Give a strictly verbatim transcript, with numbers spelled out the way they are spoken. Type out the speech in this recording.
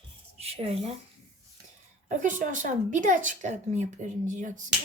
Şöyle. Arkadaşlar, sonra bir daha açıklatma yapıyorum diyeceksiniz.